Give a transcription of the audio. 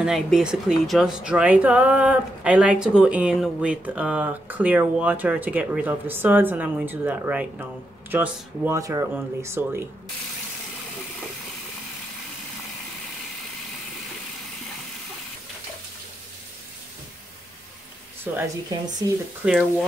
And I basically just dry it up. I like to go in with clear water to get rid of the suds, and I'm going to do that right now. Just water only, solely. So as you can see, the clear